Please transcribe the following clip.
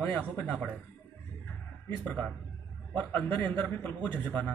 हमारी आंखों पे ना पड़े, इस प्रकार। और अंदर ही अंदर अपनी पलकों को झपझपाना।